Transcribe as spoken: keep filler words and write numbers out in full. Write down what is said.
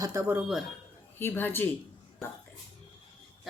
भाताबरोबर ही भाजी लागते.